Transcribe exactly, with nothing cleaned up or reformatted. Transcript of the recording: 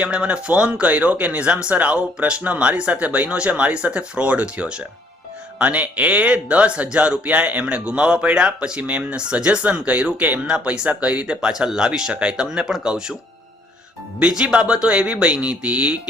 એમણે મને ફોન કર્યો કે નિઝામ સર, આવો પ્રશ્ન મારી સાથે બન્યો છે, મારી સાથે ફ્રોડ થયો છે અને એ દસ હજાર રૂપિયા એમણે ગુમાવવા પડ્યા. પછી મેં એમને સજેશન કર્યું કે એમના પૈસા કઈ રીતે પાછા લાવી શકાય. તમને પણ કહું છું, બીજી બાબતો એવી બની હતી.